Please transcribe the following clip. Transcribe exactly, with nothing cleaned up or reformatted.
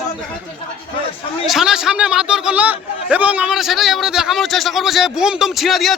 থানার সামনে মারধর করলো এবং আমরা সেটাই আমরা দেখানোর চেষ্টা করবো যে বুম টুম ছিঁড়া দিয়ে।